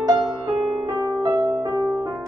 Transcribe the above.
(no speech)